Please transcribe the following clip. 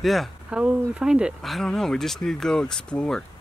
Yeah. How will we find it? I don't know. We just need to go explore.